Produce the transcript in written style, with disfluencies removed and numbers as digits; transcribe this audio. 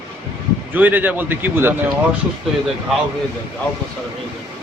জইরে যায় বলতে কি বোঝাচ্ছে? মানে অসুস্থ হয়ে যায়, ঘাও হয়ে যায়, ঘাও প্রসার হয়ে যায়।